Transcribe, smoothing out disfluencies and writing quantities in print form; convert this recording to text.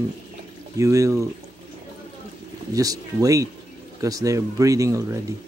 You will just wait because they're breeding already.